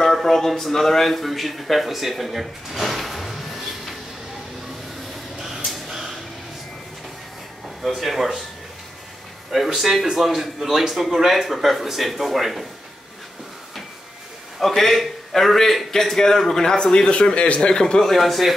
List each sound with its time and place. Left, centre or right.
0.0 s speech: centre
5.4 s a sound: centre
7.8 s speech: centre
9.8 s speech: centre
14.6 s a man's voice: centre
18.0 s speech: centre